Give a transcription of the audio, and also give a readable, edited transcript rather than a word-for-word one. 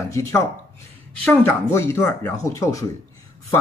极跳，上涨过一段，然后跳水。反。